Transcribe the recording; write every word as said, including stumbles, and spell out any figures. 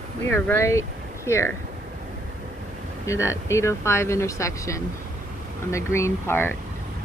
We are right here, near that eight oh five intersection on the green part.